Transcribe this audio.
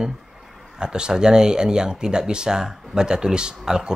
Atau sarjana IAIN yang tidak bisa baca tulis Al-Quran.